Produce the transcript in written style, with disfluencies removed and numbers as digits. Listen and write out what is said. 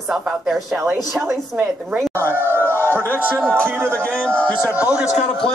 Yourself out there, Shelley. Shelley Smith. Ring. Prediction, key to the game. You said Bogut's got to play.